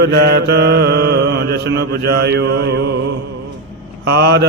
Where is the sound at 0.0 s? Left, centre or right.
Right.